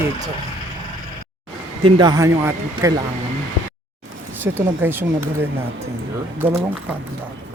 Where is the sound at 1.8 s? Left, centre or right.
Centre.